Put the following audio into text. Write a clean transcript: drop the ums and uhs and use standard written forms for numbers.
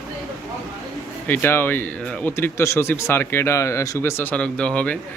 এটা ওই অতিরিক্ত সচিব স্যারকে এটা শুভেচ্ছা স্মারক দেওয়া হবে।